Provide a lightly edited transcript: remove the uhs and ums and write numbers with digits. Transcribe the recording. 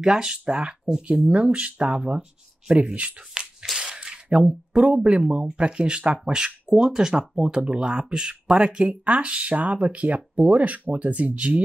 Gastar com o que não estava previsto. É um problemão para quem está com as contas na ponta do lápis, para quem achava que ia pôr as contas em dia.